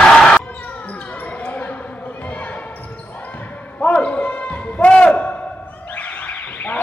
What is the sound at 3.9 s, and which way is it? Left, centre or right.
Basketball bounce, left.